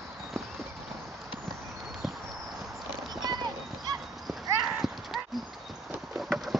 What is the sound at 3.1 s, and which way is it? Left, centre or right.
Clip-clop, right.